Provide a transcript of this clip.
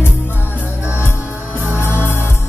Para.